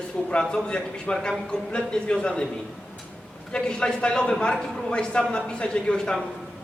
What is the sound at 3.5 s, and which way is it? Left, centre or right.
Speech, centre.